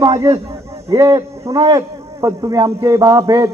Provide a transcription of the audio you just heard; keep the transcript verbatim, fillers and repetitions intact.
माझे हे सुना आहेत, पण तुम्ही आमचे बाप आहेत.